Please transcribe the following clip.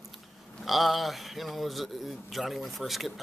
Johnny went for a skip.